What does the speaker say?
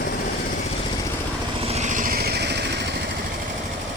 (no speech)